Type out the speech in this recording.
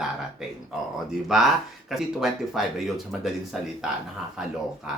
Darating. Oo, di ba? Kasi 25, ayun, sa madaling salita, nakakaloka.